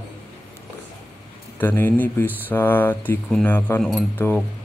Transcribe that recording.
Dan ini bisa digunakan untuk